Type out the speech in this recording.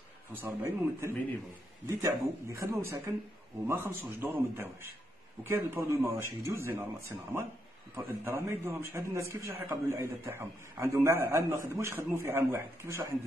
45 ممثل minimum. اللي تعبوا، اللي خدموا مساكن وما خلصوش دور وما داوهش. وكاين ال produit ما راش يجوز، c'est normal، الدراهم ما يدوهمش. هاد الناس كيفاش راح يقابلوا العائلة تاعهم؟ عندهم عام ما خدموش، خدموا في عام واحد، كيفاش راح؟